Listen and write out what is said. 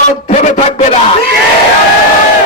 থেমে থাকবে না।